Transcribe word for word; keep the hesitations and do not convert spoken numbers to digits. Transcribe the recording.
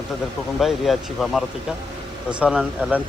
আপনাদের খোকন ভাই, রিয়াদ শিফা মারুতিকা। তো চলেন এলেন।